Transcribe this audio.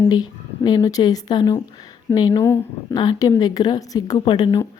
నేను చేస్తాను. నేను నాట్యం దగ్గర సిగ్గుపడను.